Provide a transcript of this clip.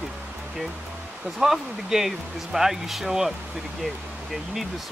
Okay? Because half of the game is about how you show up to the game. Okay? You need the